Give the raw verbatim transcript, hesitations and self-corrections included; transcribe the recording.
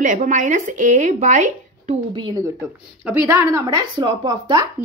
അല്ലേ? അപ്പൊ minus a by two b എന്ന് കിട്ടും. അപ്പൊ ഇതാണ് നമ്മുടെ slope of the.